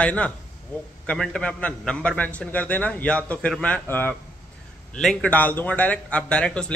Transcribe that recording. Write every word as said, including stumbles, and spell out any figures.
है ना, वो कमेंट में अपना नंबर मेंशन कर देना, या तो फिर मैं आ, लिंक डाल दूंगा डायरेक्ट, आप डायरेक्ट उस।